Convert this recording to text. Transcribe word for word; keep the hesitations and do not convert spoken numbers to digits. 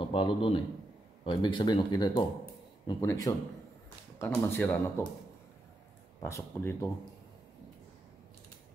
Palo doon eh. O, ibig sabihin, okay na ito. Yung connection. Baka naman sira na to. Pasok ko dito.